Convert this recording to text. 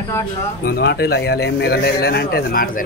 ముందు మాటలు అయ్యాలి ఏం మిగలేదు అంటే అది మాట.